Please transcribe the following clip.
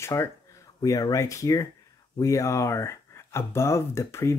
Chart. We are right here. We are above the previous.